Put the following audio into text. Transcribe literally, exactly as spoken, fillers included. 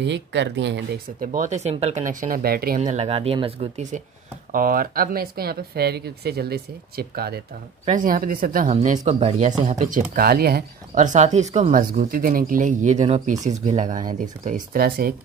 भी कर दिए हैं, देख सकते हैं। बहुत ही सिंपल कनेक्शन है। बैटरी हमने लगा दी है मजबूती से और अब मैं इसको यहाँ पे फेविक्विक से जल्दी से चिपका देता हूँ। फ्रेंड्स यहाँ पे देख सकते हो हमने इसको बढ़िया से यहाँ पे चिपका लिया है और साथ ही इसको मजबूती देने के लिए ये दोनों पीसेस भी लगाए हैं, देख सकते हो इस तरह से एक।